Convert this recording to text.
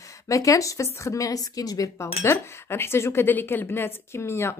ما كانش فاستخدمي غير سكينجبير powder. غنحتاجو كذلك البنات كمية.